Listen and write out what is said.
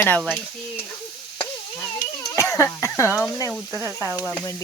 બનાવવાની. અમને ઉધરસ આવવા માંડી.